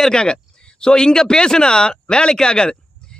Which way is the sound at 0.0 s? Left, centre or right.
Centre.